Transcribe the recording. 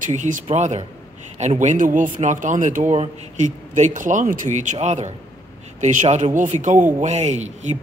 To his brother. And when the wolf knocked on the door, they clung to each other. They shouted, "Wolfie, go away. He